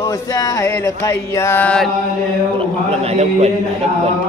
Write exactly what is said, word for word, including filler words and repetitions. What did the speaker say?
ساهل خيال. مع الأول مع الأول.